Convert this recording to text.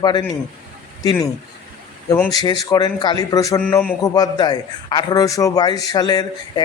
পারেনি তিনি এবং শেষ করেন কালীপ্রসন্ন মুখোপাধ্যায়। 1822 সালের।